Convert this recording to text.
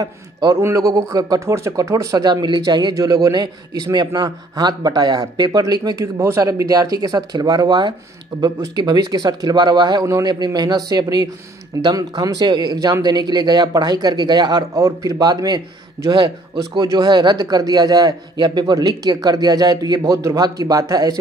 और उन लोगों को कठोर से कठोर सज़ा मिलनी चाहिए जो लोगों ने इसमें अपना हाथ बटाया है पेपर लीक में, क्योंकि बहुत सारे विद्यार्थी के साथ खिलवाड़ हुआ है, उसके भविष्य के साथ खिलवाड़ हुआ है। उन्होंने अपनी मेहनत से, अपनी दम खम से एग्जाम देने के लिए गया, पढ़ाई करके गया और फिर बाद में जो है उसको जो है रद्द कर दिया जाए या पेपर लीक कर दिया जाए, तो ये बहुत दुर्भाग्य की बात है। ऐसे।